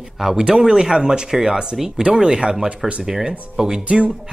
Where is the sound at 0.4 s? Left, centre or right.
Right.